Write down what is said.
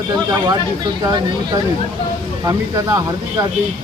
त्यांच्या वाढदिवसाच्या निमित्ताने आम्ही त्यांना हार्दिक हार्दिक.